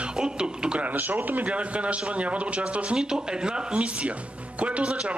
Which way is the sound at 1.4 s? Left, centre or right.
Right.